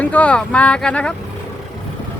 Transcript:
ก็มากันนะครับ